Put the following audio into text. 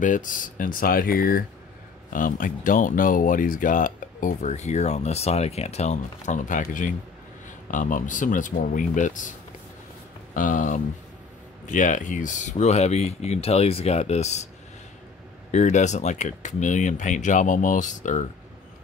Bits inside here. I don't know what he's got over here on this side. I can't tell from the packaging. I'm assuming it's more wing bits. Yeah, he's real heavy. You can tell he's got this iridescent, like a chameleon paint job almost, or